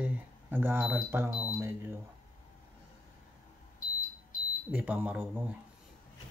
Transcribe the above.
Nag-aaral pa lang ako, medyo di pa marunong eh.